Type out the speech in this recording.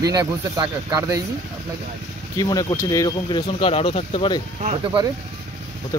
বিনা ঘুষে টাকা কার্ড দেয়নি আপনাকে। কি মনে করছেন, এইরকম কি রেশন কার্ড আরও থাকতে পারে? হতে পারে। হতে।